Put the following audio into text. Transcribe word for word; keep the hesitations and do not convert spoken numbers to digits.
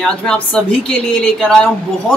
आज मैं आप सभी के लिए लेकर आया हूँ बहुत।